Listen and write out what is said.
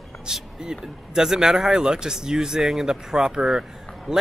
Doesn't matter how I look, just using the proper